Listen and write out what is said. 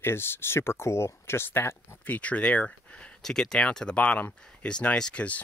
is super cool. Just that feature there to get down to the bottom is nice because